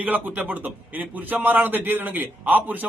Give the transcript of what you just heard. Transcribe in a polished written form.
സ്ത്രീകളെ കുറ്റപ്പെടുത്തും. ഇനി പുരുഷന്മാരാണ് തെറ്റ് ചെയ്തിട്ടുണ്ടെങ്കിൽ ആ പുരുഷൻ